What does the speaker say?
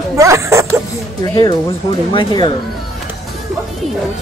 Your hair was holding my hair.